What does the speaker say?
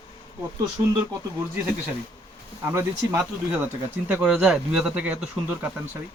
কত সুন্দর, কত গর্জিয়াস একটা শাড়ি আমরা দিচ্ছি মাত্র 2000 টাকা। চিন্তা করা যায় 2000 টাকা এত সুন্দর কাতান শাড়ি।